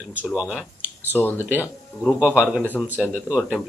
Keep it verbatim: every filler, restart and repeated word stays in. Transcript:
சொல்லுவாங்க. ஸோ வந்துட்டு group of organism சேர்ந்தது ஒரு டெம்ப்ளேட்.